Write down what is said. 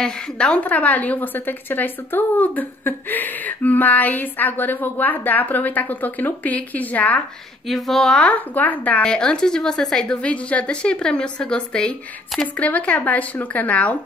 Dá um trabalhinho você ter que tirar isso tudo. Mas agora eu vou guardar, aproveitar que eu tô aqui no pique já e vou, ó, guardar. Antes de você sair do vídeo, já deixa aí pra mim o seu gostei. Se inscreva aqui abaixo no canal.